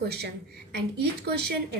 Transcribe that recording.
Question, and each question